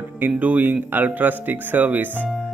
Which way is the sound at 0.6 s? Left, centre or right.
Right.